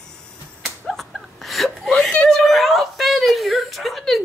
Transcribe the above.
Look at your outfit and you're trying to